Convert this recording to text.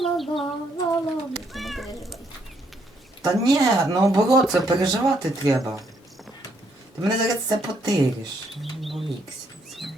Ла-ла-ла-ла. Ти не переживай. Та ні, наоборот, це переживати треба. Ти мене зараз це потириш. Відволікся.